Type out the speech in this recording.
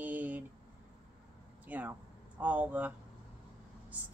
Need, you know, all the